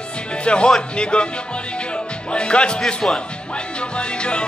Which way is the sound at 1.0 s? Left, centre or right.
Left.